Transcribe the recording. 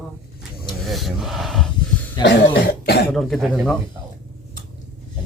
เออเดี๋ยว แซ่บอยู่ ก็โดนกินตัวหนึ่งเนาะ